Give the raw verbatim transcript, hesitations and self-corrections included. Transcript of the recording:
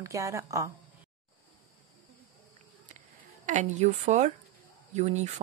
क्या आ रहा? आ। And U for uniform.